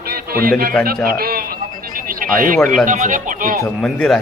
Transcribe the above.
पुंडलिकांच्या आई वडिलांचं इथं मंदिर आहे.